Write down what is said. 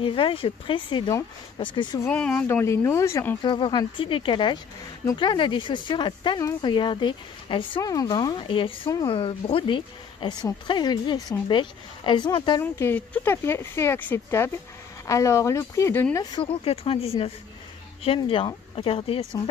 Arrivage précédent, parce que souvent hein, dans les Noz, on peut avoir un petit décalage. Donc là, on a des chaussures à talons, regardez, elles sont en bain et elles sont brodées. Elles sont très jolies, elles sont belles. Elles ont un talon qui est tout à fait acceptable. Alors, le prix est de 9,99 €. J'aime bien. Regardez, elles sont